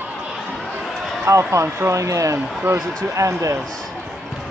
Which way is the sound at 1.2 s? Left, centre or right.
Right.